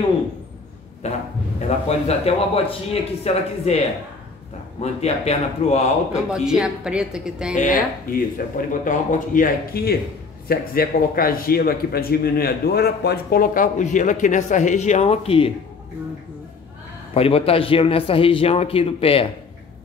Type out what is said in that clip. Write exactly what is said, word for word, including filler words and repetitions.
Um, tá? Ela pode usar até uma botinha aqui se ela quiser. Tá? Manter a perna pro alto Uma aqui. Botinha preta que tem, é, né? Isso, ela pode botar uma botinha. E aqui, se ela quiser colocar gelo aqui para diminuir a dor, ela pode colocar o gelo aqui nessa região aqui. Uhum. Pode botar gelo nessa região aqui do pé.